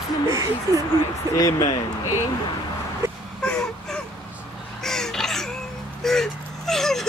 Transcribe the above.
Name of Jesus Christ. Amen. Amen.